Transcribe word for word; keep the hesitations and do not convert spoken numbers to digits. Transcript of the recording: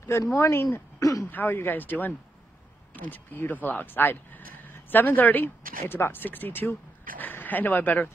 Good morning. How are you guys doing? It's beautiful outside. seven thirty. It's about sixty-two. I know I better